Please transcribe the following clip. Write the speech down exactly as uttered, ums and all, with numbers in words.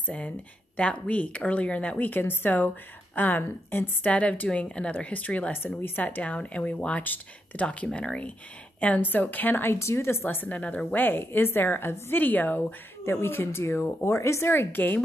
That week, earlier in that week. And so um, instead of doing another history lesson, we sat down and we watched the documentary. And so can I do this lesson another way? Is there a video that we can do, or is there a game